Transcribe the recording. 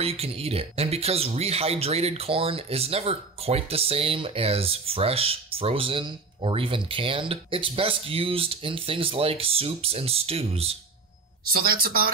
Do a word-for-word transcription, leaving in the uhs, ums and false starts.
You can eat it. And because rehydrated corn is never quite the same as fresh, frozen, or even canned, it's best used in things like soups and stews. So that's about